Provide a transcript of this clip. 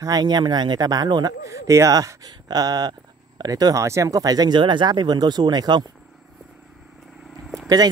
Hai anh em này người ta bán luôn á. Thì để tôi hỏi xem có phải ranh giới là giáp với vườn cao su này không. Cái ranh.